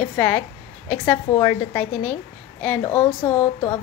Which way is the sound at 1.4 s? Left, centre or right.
Centre.